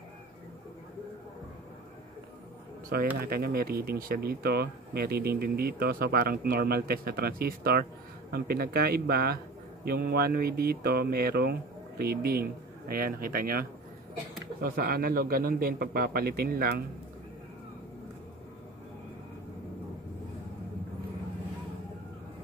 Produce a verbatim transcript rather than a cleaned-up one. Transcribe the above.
So ayan, nakita nyo may reading siya dito, may reading din dito. So parang normal test na transistor. Ang pinagkaiba, yung one way dito merong reading. Ayan, nakita nyo. So sa analog, ganun din, pagpapalitin lang.